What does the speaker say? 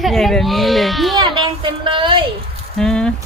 ใหญ่แบบนี้เลย เนี่ยแดงเต็มเลย ฮะ